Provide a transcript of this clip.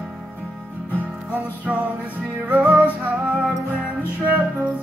On the strongest hero's heart when the shrapnel's.